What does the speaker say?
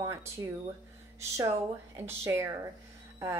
Want to show and share.